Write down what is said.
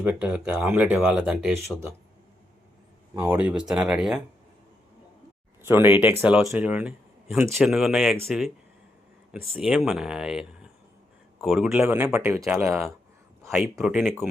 పెట్ట ఆమ్లెట్ ఇవ్వాలి, దాని టేస్ట్ చూద్దాం. మా వాడు చూపిస్తానా రెడీయా? చూడండి, 8 ఎగ్స్ ఎలా వచ్చినాయి చూడండి, ఎంత చిన్నగా ఉన్నాయి ఎగ్స్ ఇవి. సేమ్ మన కోడిగుడ్లాగా ఉన్నాయి, బట్ ఇవి చాలా హై ప్రోటీన్ ఎక్కువ.